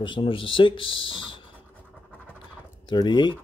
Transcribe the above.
First number is a 6, 38.